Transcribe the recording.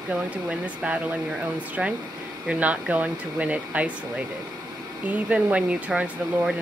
Going to win this battle in your own strength. You're not going to win it isolated. Even when you turn to the Lord.